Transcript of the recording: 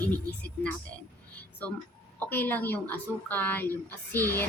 Iniisip natin. So, okay lang yung asukal, yung asin.